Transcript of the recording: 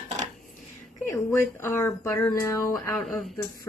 Okay, with our butter now out of the